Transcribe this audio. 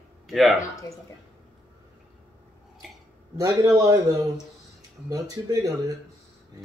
Yeah. Not taste like it. Not gonna lie though, I'm not too big on it.